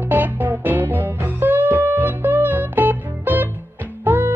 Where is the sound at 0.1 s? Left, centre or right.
Right.